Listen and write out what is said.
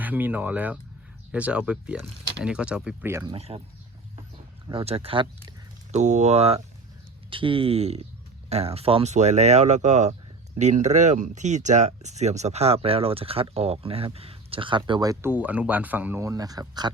มีหน่อแล้วเดี๋ยวจะเอาไปเปลี่ยน อันนี้ก็จะเอาไปเปลี่ยนนะครับ เราจะคัด ตัว ที่ ฟอร์มสวยแล้ว แล้วก็ดินเริ่มที่จะเสื่อมสภาพแล้วเราจะคัดออกนะครับ จะคัดไปไว้ตู้อนุบาลฝั่งโน้นนะครับคัด